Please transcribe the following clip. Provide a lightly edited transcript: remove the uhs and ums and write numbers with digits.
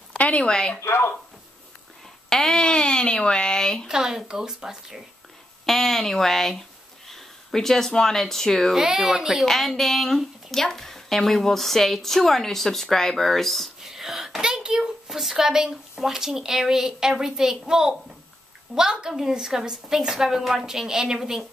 Anyway. Kind of like a Ghostbuster. Anyway, we just wanted to do a quick ending. Yep. And we will say to our new subscribers, thank you for subscribing, watching everything. Well, welcome to new subscribers. Thanks for subscribing, watching, and everything.